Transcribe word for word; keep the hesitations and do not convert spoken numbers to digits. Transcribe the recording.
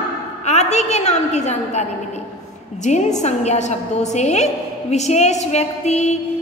आदि के नाम की जानकारी मिली। जिन संज्ञा शब्दों से विशेष व्यक्ति।